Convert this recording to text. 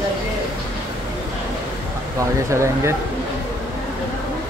तो आगे चलेंगे।